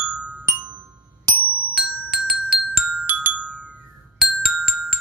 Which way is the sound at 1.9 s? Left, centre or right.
Centre.